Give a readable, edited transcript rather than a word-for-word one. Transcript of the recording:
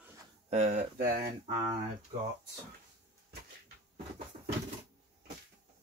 Then I've got